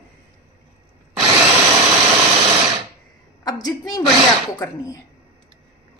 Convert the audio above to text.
अब जितनी बड़ी आपको करनी है।